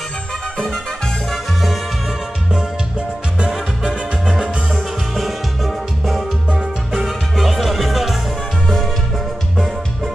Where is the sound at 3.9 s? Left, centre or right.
Right.